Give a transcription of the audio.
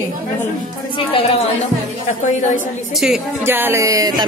Sí, está grabando. ¿Has cogido esa licencia? Sí, ya le.